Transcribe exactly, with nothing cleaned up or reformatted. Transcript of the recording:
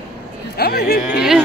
Yeah.